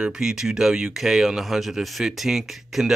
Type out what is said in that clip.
P2WK on the 115